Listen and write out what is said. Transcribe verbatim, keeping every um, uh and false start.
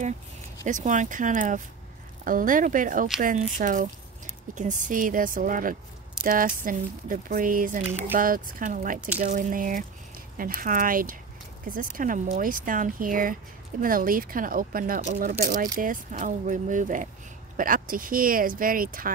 This one kind of a little bit open, so you can see there's a lot of dust and debris and bugs kind of like to go in there and hide, because it's kind of moist down here. Even the leaf kind of opened up a little bit like this. I'll remove it. But up to here is very tight.